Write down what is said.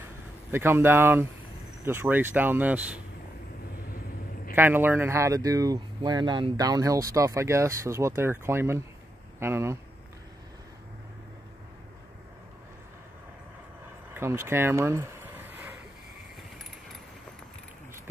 They come down, just race down this. Kind of learning how to do land on downhill stuff, I guess, is what they're claiming. I don't know. Comes Cameron.